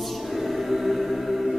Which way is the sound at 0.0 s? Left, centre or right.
Centre.